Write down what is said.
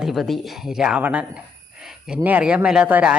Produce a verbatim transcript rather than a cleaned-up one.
അധിപതി രാവണൻ. എന്നെ അറിയാൻ മേലാത്തവരാ.